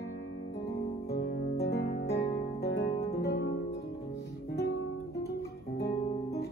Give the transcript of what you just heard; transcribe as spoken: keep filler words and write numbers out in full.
(no speech)